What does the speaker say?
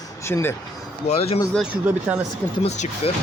Şimdi bu aracımızda şurada bir tane sıkıntımız çıktı.